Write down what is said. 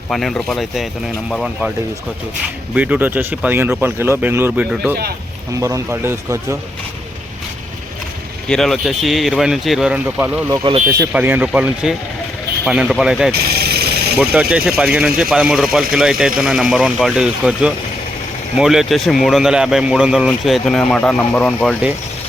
12 రూపాయలు అయితే అవుతున్నాయి. Number 1 quality తీసుకోవచ్చు. బీట్రూట్ వచ్చేసి 15 రూపాయలు kilo, Bengaluru beetroot number 1 quality తీసుకోవచ్చు. కీరాలు వచ్చేసి 20 నుంచి 22 రూపాయలు, లోకల్ వచ్చేసి 15 రూపాయల నుంచి 12 రూపాయలు అయితే అవుతుంది. బొట్టు వచ్చేసి 15 నుంచి 13 రూపాయలు కిలో అయితే అవుతున్నాయి. నెంబర్ 1 క్వాలిటీ తీసుకోవచ్చు. మూలి వచ్చేసి 350, 300 నుంచి అవుతున్నాయి అన్నమాట. Number 1 quality.